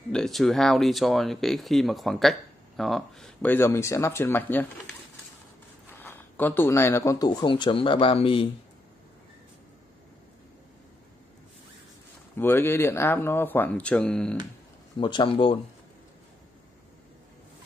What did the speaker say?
Để trừ hao đi cho những cái khi mà khoảng cách. Đó. Bây giờ mình sẽ lắp trên mạch nhé. Con tụ này là con tụ 0.33 mi với cái điện áp nó khoảng chừng 100V.